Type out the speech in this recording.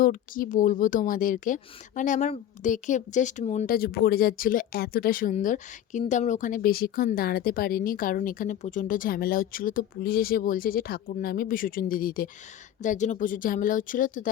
কি বলবো তোমাদেরকে, মানে আমার দেখে জাস্ট মনটা ভরে যাচ্ছিলো, এতটা সুন্দর। কিন্তু আমরা ওখানে বেশিক্ষণ দাঁড়াতে পারিনি, কারণ এখানে প্রচণ্ড ঝামেলা হচ্ছিলো। তো পুলিশ এসে বলছে যে ঠাকুর নামিয়ে বিসর্জন দিয়ে দিতে, যার জন্য প্রচুর ঝামেলা হচ্ছিলো। তো।